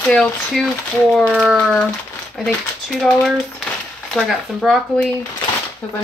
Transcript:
Sale 2 for, I think, $2. So I got some broccoli because I'm